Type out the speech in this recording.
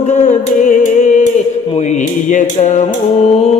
గదే ముయ్యకము.